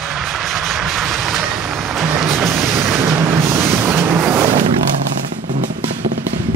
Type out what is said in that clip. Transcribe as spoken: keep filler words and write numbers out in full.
(no speech)